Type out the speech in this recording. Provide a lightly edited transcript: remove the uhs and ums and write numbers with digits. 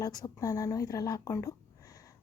ಸೊಪ್ಪನ್ನ ನಾನು ಇದರಲ್ಲಿ ಹಾಕ್ಕೊಂಡು.